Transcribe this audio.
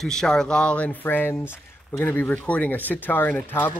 Tushar Lal and friends. We're going to be recording a sitar and a tabla.